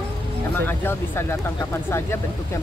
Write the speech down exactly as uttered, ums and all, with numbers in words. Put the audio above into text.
Emang ajal bisa datang kapan saja, bentuknya.